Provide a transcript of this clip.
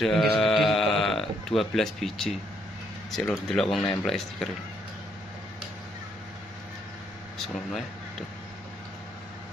Ada 12 biji. Sik, Lur, delok wong nempel stiker. Semono ya.